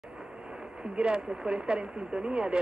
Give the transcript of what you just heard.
Gracias por estar en sintonía de